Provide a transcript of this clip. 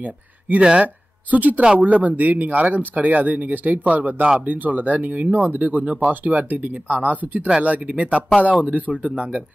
இதை சுசித்ரா உள்ள வந்து நீங்கள் அரகன்ஸ் கிடையாது, நீங்கள் ஸ்ட்ரெயிட் ஃபார்வர்ட் தான் அப்படின்னு சொல்லதை நீங்கள் இன்னும் வந்துட்டு கொஞ்சம் பாசிட்டிவாக எடுத்துக்கிட்டீங்க. ஆனால் சுசித்ரா எல்லாருக்கிட்டையுமே தப்பாக தான் வந்துட்டு சொல்லிட்டு இருந்தாங்க.